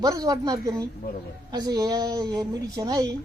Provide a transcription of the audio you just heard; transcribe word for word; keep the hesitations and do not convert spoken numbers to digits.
बरंच वाटणार त्यांनी. बरोबर. असं हे हे मेडिसिन आहे.